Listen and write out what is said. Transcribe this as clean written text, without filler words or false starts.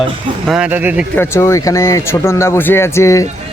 হ্যাঁ, তাদের দেখতে পাচ্ছ এখানে ছোটনদা বসে আছে।